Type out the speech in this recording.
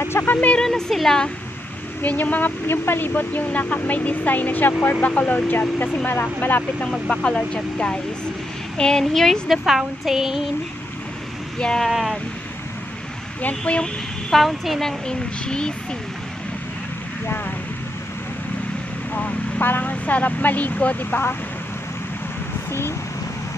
At saka meron na sila, yun yung palibot, yung may design na siya for Bacolodiat kasi malapit nang mag-Bacolodiat, guys. And here is the fountain. Yan. Yan po yung fountain ng NGC. Yan. Oh, parang ang sarap maligo, di ba? See?